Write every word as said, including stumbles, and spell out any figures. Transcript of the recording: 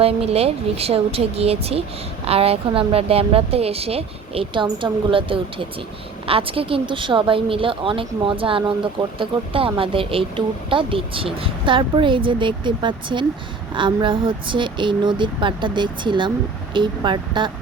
সবাই মিলে রিক্সায় উঠে গিয়েছি আর এখন আমরা ডেমরাতে এসে এই টমটমগুলোতে উঠেছি। আজকে কিন্তু সবাই মিলে অনেক মজা আনন্দ করতে করতে আমাদের এই ট্যুরটা দিচ্ছি। তারপর এই যে দেখতে পাচ্ছেন, আমরা হচ্ছে এই নদীর পাড়টা দেখছিলাম। এই পাড়টা।